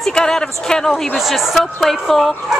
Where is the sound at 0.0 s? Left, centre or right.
Centre.